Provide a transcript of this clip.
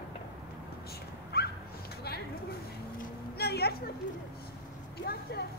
No, you have to do this. You have to.